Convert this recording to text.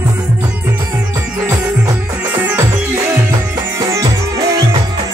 (no speech)